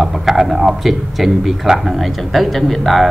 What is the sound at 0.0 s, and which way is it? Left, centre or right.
A man's voice, centre.